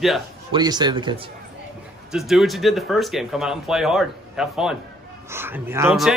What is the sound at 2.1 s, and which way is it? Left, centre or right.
A man's voice, centre.